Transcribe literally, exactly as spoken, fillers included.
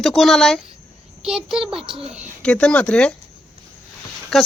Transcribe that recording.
इथं कोण आलाय? केतन बाटले. केतन म्हात्रे. कस?